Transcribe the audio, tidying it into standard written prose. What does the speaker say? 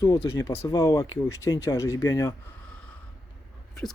Coś nie pasowało, jakiegoś cięcia, rzeźbienia. Wszystko.